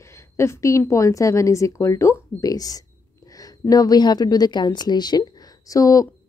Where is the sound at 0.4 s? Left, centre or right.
Left.